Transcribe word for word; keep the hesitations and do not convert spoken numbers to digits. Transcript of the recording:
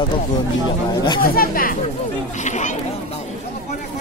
Ko.